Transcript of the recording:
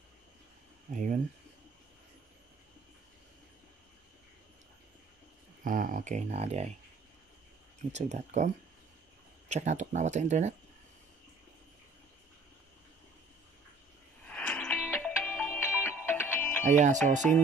Ayun. Ah, okay, naa di ay. youtube.com. Check nato na sa internet. Ayan, so same.